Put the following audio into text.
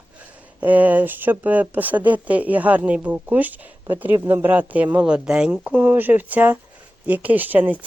Щоб посадити і гарний був кущ, потрібно брати молоденького живця, який ще не